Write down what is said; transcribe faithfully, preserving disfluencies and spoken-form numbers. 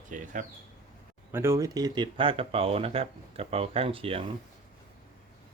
โอเคครับ มาดูวิธีติดผ้ากระเป๋านะครับ กระเป๋าข้างเฉียง